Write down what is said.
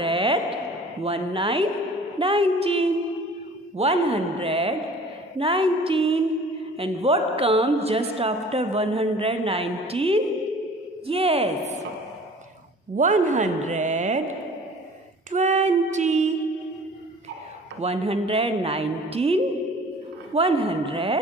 1 9 19. 119. And what comes just after 119? Yes, 120. 119, 100.